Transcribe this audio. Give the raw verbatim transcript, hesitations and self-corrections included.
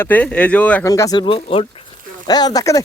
এই যে ও এখন গাছে উঠবো, ওঠ, এই আর ধাক্কা দে।